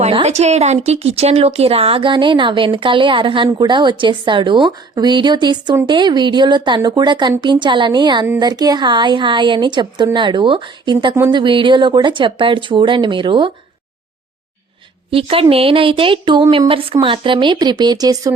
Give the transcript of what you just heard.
వంట చేయడానికి కిచెన్ లోకి రాగానే నా వెనకాలే అర్హాన్ కూడా వచ్చేస్తాడు. వీడియో తీస్తుంటే వీడియోలో తను కూడా కనిపించాలని అందరికీ హాయ్ హాయ్ అని చెప్తున్నాడు. ఇంతకుముందు వీడియోలో కూడా చెప్పాడు, చూడండి మీరు. ఇక్కడ నేనైతే 2 మెంబర్స్కి మాత్రమే ప్రిపేర్ చేస్తున్నాను.